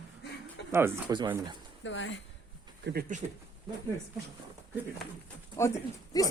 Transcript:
Давай, познімай мене. Давай. Кріпіш, пішли. Дивись, пішов. Кріпіш. От.